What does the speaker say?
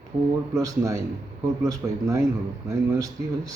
4 plus 9, 4 plus 5 9 হলো, 9 minus 3 হলো।